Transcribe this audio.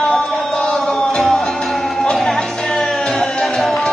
大きな拍手。